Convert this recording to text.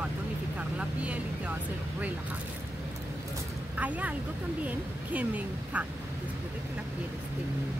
Va a tonificar la piel y te va a hacer relajar. Hay algo también que me encanta, después de que la piel esté